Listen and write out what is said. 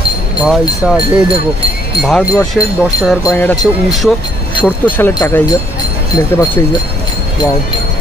ভাই সাহেব, এই দেখো ভারতবর্ষের 10 টাকার কয়েন, এটা হচ্ছে 1970 সালের টাকা, এই যে দেখতে পাচ্ছ, এই যে ওয়াও।